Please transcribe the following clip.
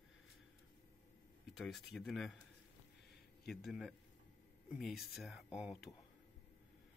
I to jest jedyne miejsce, o tu.